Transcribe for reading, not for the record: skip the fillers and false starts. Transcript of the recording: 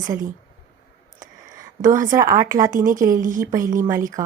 झाली. 2008ला तिने केलेली ही पहिली मालिका.